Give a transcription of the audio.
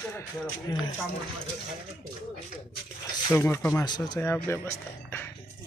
सुँगुरको मासु चाहिँ अब व्यवस्था।